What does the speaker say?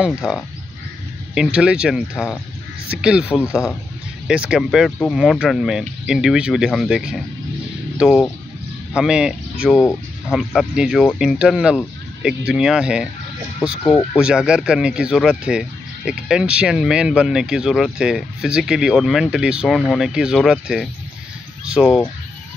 था, इंटेलिजेंट था, स्किलफुल था as compare to modern man। Individually हम देखें तो हमें जो हम अपनी जो इंटरनल एक दुनिया है, उसको उजागर करने की ज़रूरत है, एक एंशिएंट मैन बनने की ज़रूरत है, फिज़िकली और मेंटली साउंड होने की ज़रूरत है। सो।